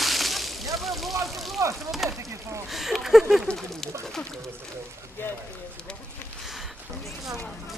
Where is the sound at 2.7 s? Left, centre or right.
Centre.